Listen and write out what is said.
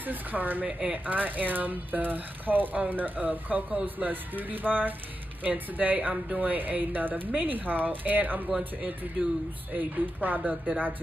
This is Carmen, and I am the co-owner of Coco's Lush Beauty Bar. And today I'm doing another mini haul, and I'm going to introduce a new product that I